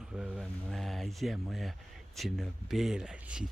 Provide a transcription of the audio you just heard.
Mlađa moja crno-bela.